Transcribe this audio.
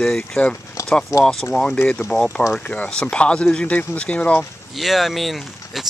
Day. Kev, tough loss, a long day at the ballpark. Some positives you can take from this game at all? Yeah, I mean, it's